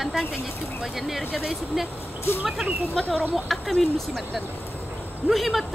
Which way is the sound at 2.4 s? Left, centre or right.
Centre.